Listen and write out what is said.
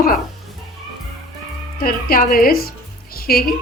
तर त्यावेळेस हे.